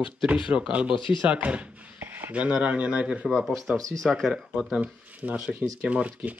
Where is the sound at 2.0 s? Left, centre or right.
Right.